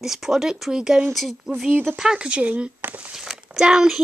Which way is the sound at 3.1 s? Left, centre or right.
Centre.